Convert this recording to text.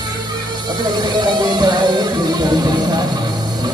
Okeylah, kita ke lagu yang terakhir sebelum kita berpisah.